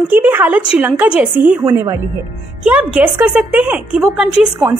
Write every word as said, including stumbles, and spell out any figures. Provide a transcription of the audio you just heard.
उनकी भी हालत श्रीलंका जैसी ही होने वाली है। क्या आप गेस कर सकते हैं कि वो कंट्रीज कौन?